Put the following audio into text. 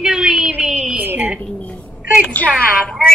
Noemi. Good job. All right.